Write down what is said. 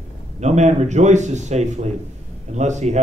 No man rejoices safely unless he